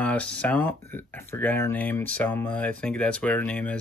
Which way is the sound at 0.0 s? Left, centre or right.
Centre.